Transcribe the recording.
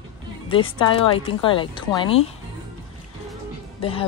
This style I think are like 20. They have